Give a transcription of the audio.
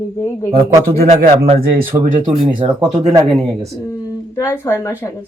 মানে কতদিন আগে আপনার যে এই ছবিটা তুলে নিয়েছে, ওরা কতদিন আগে নিয়ে গেছে? প্রায় 6 মাস আগে।